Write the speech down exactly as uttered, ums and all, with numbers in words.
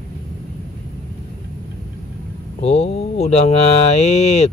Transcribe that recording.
Oh, udah ngait.